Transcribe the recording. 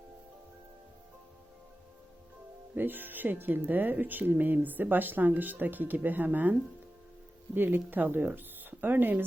Ve şu şekilde 3 ilmeğimizi başlangıçtaki gibi hemen birlikte alıyoruz. Örneğimiz.